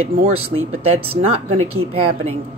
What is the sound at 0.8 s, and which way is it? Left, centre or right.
Speech, right.